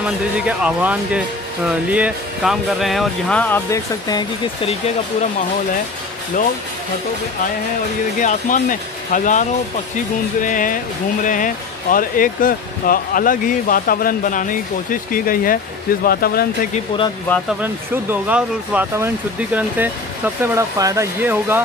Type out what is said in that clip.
प्रधानमंत्री जी के आह्वान के लिए काम कर रहे हैं। और यहाँ आप देख सकते हैं कि किस तरीके का पूरा माहौल है, लोग छतों पे आए हैं और ये देखिए आसमान में हज़ारों पक्षी घूम रहे हैं और एक अलग ही वातावरण बनाने की कोशिश की गई है, जिस वातावरण से कि पूरा वातावरण शुद्ध होगा और उस वातावरण शुद्धिकरण से सबसे बड़ा फ़ायदा ये होगा।